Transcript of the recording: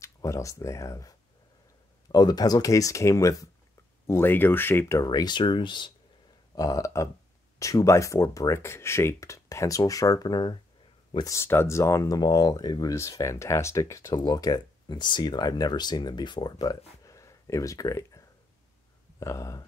What else do they have? Oh, the pencil case came with Lego-shaped erasers, a 2x4 brick-shaped pencil sharpener with studs on them all. It was fantastic to look at and see them. I've never seen them before, but it was great.